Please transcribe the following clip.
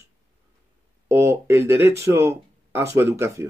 o el derecho a su educación.